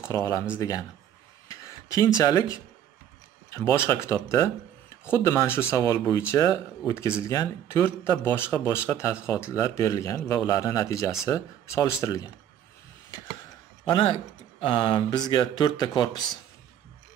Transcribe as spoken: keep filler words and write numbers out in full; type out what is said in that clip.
Qura olamiz degani. Keyinchalik boshqa kitobda xuddi mana shu savol bo'yicha o'tkazilgan to'rtta boshqa boshqa tadqiqotlar berilgan va ularning natijasi solishtirilgan. Mana bizga to'rtta korpus.